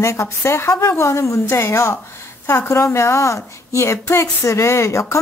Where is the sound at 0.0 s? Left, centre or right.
Left.